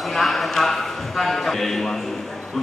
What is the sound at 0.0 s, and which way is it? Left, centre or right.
A man's voice, centre.